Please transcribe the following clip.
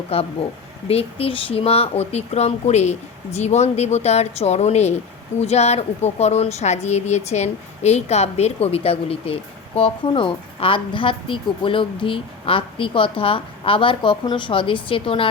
কাব্য। ব্যক্তির সীমা অতিক্রম করে জীবন দেবতার চরণে পূজার উপকরণ সাজিয়ে দিয়েছেন এই কাব্যের কবিতাগুলিতে। কখনো আধ্যাত্মিক উপলব্ধি, আত্মিকতা, আবার কখনো স্বদেশ চেতনার।